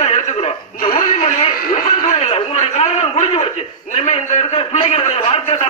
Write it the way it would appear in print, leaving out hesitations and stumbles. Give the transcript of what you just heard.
எடுத்துக்கிறோம். இந்த உறுதிமொழி உங்களுக்கு இல்ல, உங்களுடைய காலங்கள் முடிஞ்சு போச்சு. இனிமே இந்த இருக்கிற பிள்ளைங்களுடைய வாழ்க்கை.